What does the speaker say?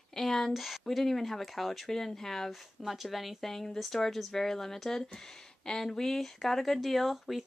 And we didn't even have a couch. We didn't have much of anything. The storage is very limited. And we got a good deal. We